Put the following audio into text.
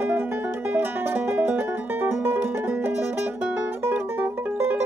(no speech)